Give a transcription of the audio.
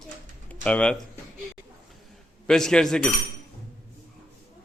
Evet. 5 kere 8.